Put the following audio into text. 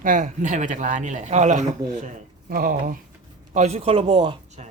อ่า ได้มาจากร้านนี่แหละ เอาเหรอ โคโลโบ ใช่ อ๋ออ๋อชุดโคโลโบเหรอ ใช่